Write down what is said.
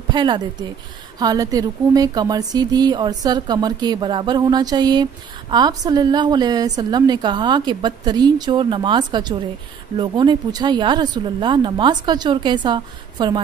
फैला देते। हालत रुकू में कमर सीधी और सर कमर के बराबर होना चाहिए। आप सल्लल्लाहु अलैहि वसल्लम ने कहा कि बदतरीन चोर नमाज का चोर है। लोगों ने पूछा, या रसूलुल्लाह, नमाज का चोर कैसा? फरमाया।